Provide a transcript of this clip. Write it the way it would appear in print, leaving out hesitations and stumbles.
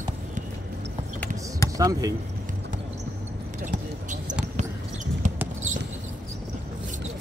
3平。